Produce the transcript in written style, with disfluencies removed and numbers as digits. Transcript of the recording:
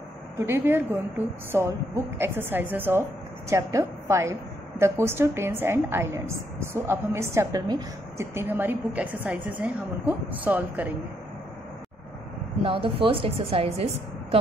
Today we are going to solve book exercises of chapter 5, the coastal plains and islands. So अब हम इस chapter में जितनी भी हमारी बुक एक्सरसाइजेज हैं हम उनको सॉल्व करेंगे। Now the first exercise is.